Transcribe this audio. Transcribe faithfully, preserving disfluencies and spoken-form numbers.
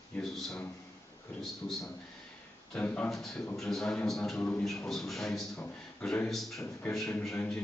Jezusa Chrystusa. Ten akt obrzezania oznaczał również posłuszeństwo. Grzech jest w pierwszym rzędzie.